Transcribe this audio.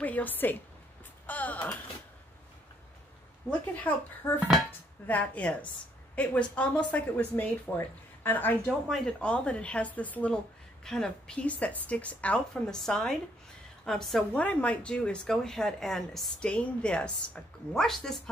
Wait, you'll see. Look at how perfect that is. It was almost like it was made for it. And I don't mind at all that it has this little kind of piece that sticks out from the side. So what I might do is go ahead and stain this, wash this.